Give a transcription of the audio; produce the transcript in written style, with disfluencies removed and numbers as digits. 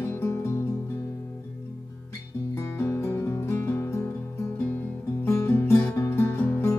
(no speech)